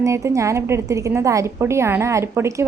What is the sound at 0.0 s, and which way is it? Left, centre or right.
A woman's voice, centre.